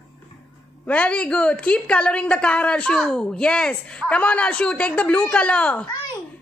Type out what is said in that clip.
Very good. Keep coloring the car, Arshu. Yes. Come on, Arshu. Take the blue color.